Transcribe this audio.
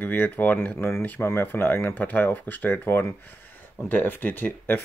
Gewählt worden, noch nicht mal mehr von der eigenen Partei aufgestellt worden. Und der FDT,